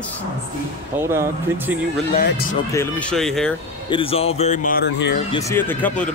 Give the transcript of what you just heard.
Hold on, continue, relax. Okay, let me show you here. It is all very modern here. You'll see at the couple of the